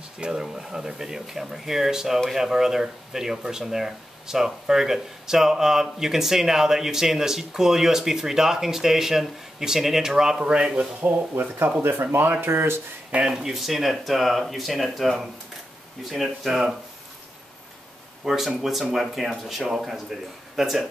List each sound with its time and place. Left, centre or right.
0.2 s speech: centre
11.0 s speech: right
13.2 s speech: centre
18.2 s speech: centre